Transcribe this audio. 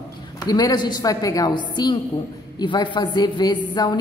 Primeiro a gente vai pegar o 5 e vai fazer vezes a unidade.